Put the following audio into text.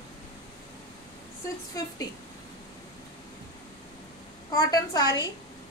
650 cotton saree.